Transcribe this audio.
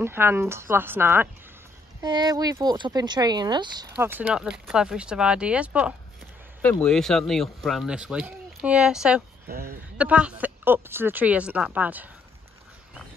And last night, we've walked up in trainers. Obviously not the cleverest of ideas, but been worse, hasn't they, up round this way? Yeah, so the path up to the tree isn't that bad.